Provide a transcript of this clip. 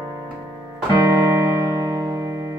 (no speech)